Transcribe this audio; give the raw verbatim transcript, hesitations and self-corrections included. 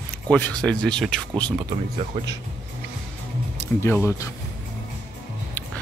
Кофе, кстати, здесь очень вкусно, потом, если захочешь, делают.